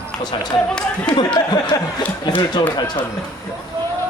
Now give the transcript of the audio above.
더 잘 쳤네. 기술적으로 잘 쳤네.